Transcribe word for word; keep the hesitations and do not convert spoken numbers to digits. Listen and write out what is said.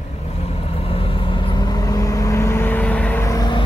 (no speech)